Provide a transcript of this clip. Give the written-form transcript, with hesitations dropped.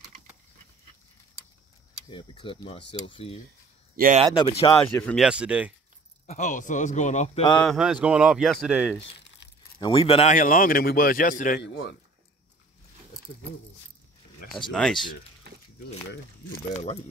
Had to cut myself in. Yeah, I never charged it from yesterday. Oh, so it's going off there? Uh-huh, it's going off yesterday's. And we've been out here longer than we was yesterday. That's a good one. That's nice. What you doing, man? You a bad light.